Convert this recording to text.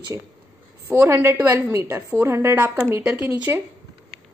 412 metre, 400 आपका metre के नीचे।